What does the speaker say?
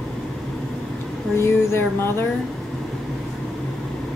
Were you their mother?